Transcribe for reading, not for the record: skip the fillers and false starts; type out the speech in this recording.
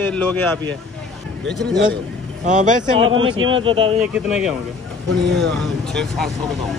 लोगे आप ये? बेचने जा रहे हो? हाँ वैसे आप हमें कीमत बता दें कितने के होंगे? 600-700 के।